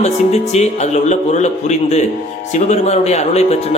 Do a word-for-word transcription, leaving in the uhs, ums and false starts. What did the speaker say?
நம்ம சிந்திச்சு அதுல உள்ள பொருளை புரிந்து சிவபெருமானுடைய அருளை பெற்று.